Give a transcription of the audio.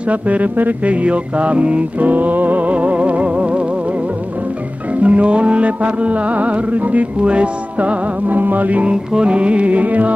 Saper perché io canto, non le parlar di questa malinconia.